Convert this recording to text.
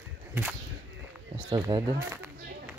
Στο δέντρο.